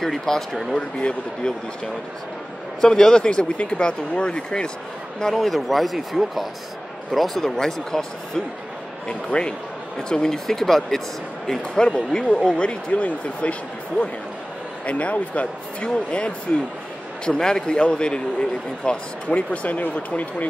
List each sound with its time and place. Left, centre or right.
0.0 s speech: centre
0.7 s speech: centre
2.8 s speech: centre
5.2 s speech: centre; by 13.6 s left
14.9 s speech: left